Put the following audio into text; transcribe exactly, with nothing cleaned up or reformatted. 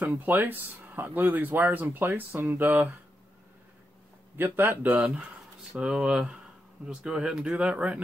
In place, hot glue these wires in place and uh, get that done. So uh, I'll just go ahead and do that right now.